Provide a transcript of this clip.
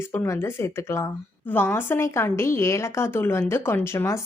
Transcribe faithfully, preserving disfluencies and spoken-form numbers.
Spoon வந்து சேர்த்துக்கலாம். வாசனைக்காண்டி ஏலக்காய் தூள் வந்து கொஞ்சமாக.